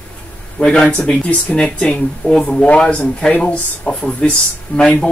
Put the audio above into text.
We're going to be disconnecting all the wires and cables off of this main board.